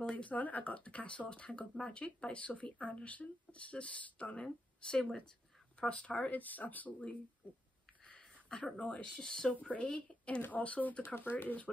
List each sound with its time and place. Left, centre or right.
0.1 s speech: left
8.0 s a sound: left
8.7 s speech: left
9.6 s speech: left